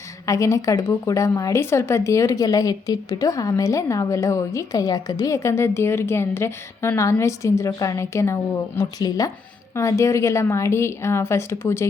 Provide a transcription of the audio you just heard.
ಹಾಗೆಯೇ ಕಡುಬು ಕೂಡ ಮಾಡಿ ಸ್ವಲ್ಪ ದೇವರಿಗೆಲ್ಲ ಎತ್ತಿಟ್ಬಿಟ್ಟು ಆಮೇಲೆ ನಾವೆಲ್ಲ ಹೋಗಿ ಕೈ ಹಾಕಿದ್ವಿ. ಯಾಕಂದರೆ ದೇವ್ರಿಗೆ ಅಂದರೆ ನಾವು ನಾನ್ ವೆಜ್ ತಿಂದಿರೋ ಕಾರಣಕ್ಕೆ ನಾವು ಮುಟ್ಟಲಿಲ್ಲ. ದೇವರಿಗೆಲ್ಲ ಮಾಡಿ ಫಸ್ಟ್ ಪೂಜೆ.